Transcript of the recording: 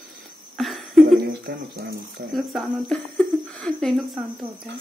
अलग नहीं होता, नुकसान होता है। नुकसान होता है। नहीं, नुकसान तो होता है।